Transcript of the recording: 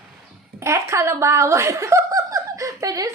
แอดคาราบาว เป็น